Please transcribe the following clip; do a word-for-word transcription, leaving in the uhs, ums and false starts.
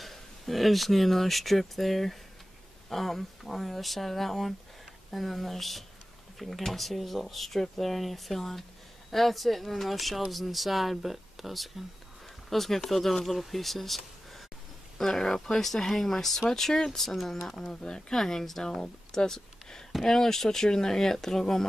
I just need another strip there, um, on the other side of that one. And then there's, if you can kinda see, there's a little strip there I need to fill in. And that's it, and then those shelves inside, but those can, those can get filled in with little pieces. There, a place to hang my sweatshirts, and then that one over there kinda hangs down a little bit. That's I got another sweatshirt in there yet that'll go on my